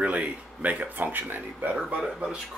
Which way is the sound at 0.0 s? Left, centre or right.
Right.